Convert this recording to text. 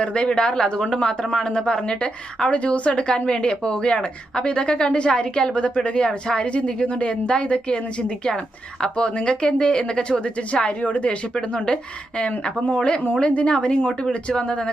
വെറുതെ വിടാറില്ല, അതുകൊണ്ട് മാത്രമാണെന്ന് പറഞ്ഞിട്ട് അവൾ ജ്യൂസ് എടുക്കാൻ വേണ്ടി പോവുകയാണ്. അപ്പൊ ഇതൊക്കെ കണ്ട് ശാരിക്ക് അത്ഭുതപ്പെടുകയാണ്. ശാരി ചിന്തിക്കുന്നുണ്ട് എന്താ ഇതൊക്കെ എന്ന് ചിന്തിക്കുകയാണ്. അപ്പോൾ നിങ്ങൾക്ക് എന്തേ എന്നൊക്കെ ചോദിച്ചിട്ട് ശാരിയോട് ദേഷ്യപ്പെടുന്നുണ്ട്. അപ്പൊ മോളെന്തിനാ അവനിങ്ങോട്ട് വിളിച്ചു വന്നതെന്ന്.